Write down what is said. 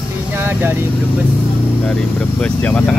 Aslinya dari Brebes. Dari Brebes, Jawa Tengah.